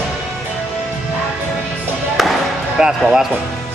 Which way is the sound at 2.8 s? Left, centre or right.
Centre.